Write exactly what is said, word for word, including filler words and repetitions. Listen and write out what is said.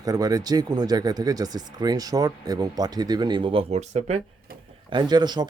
ঢাকার বাইরে যে কোনো জায়গা থেকে জাস্ট স্ক্রিনশট এবং পাঠিয়ে দেবেন ইমো বা হোয়াটসঅ্যাপে। অ্যান্ড যারা সব।